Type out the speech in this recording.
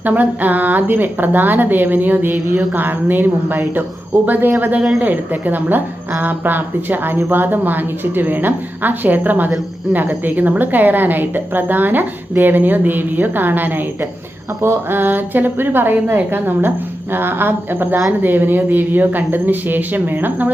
നമ്മൾ ആദ്യമേ പ്രധാന ദേവനെയോ ദേവിയോ കാണുന്നതിന് മുമ്പായിട്ട് ഉപദേവതകളുടെ അടുത്തൊക്കെ നമ്മൾ പ്രാർത്ഥിച്ച് അനുവാദം വാങ്ങിച്ചിട്ട് വേണം ആ ക്ഷേത്ര മതിലിനകത്തേക്ക് നമ്മൾ കയറാനായിട്ട്, പ്രധാന ദേവനെയോ ദേവിയോ കാണാനായിട്ട്. അപ്പോൾ ചിലപ്പോൾ പറയുന്നത് കേൾക്കാം, നമ്മൾ ആ പ്രധാന ദേവനെയോ ദേവിയോ കണ്ടതിന് ശേഷം വേണം നമ്മൾ